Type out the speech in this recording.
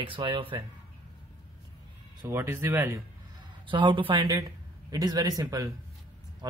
Xy of n. So what is the value? So how to find it? It is very simple.